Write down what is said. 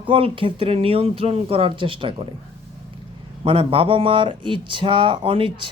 সকল ক্ষেত্রে নিয়ন্ত্রণ করার চেষ্টা করে। মানে বাবা মার ইচ্ছা অনিচ্ছা।